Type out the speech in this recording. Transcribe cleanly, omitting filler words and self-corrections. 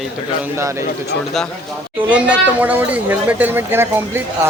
এই তো টোলনদা আর এই তো ছোটদা। টোলনদার তো মোটামুটি হেলমেট টেলমেট কেনা কমপ্লিট।